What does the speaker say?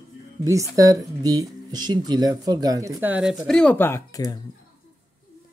Blister di Scintille Folgoranti. Primo pack.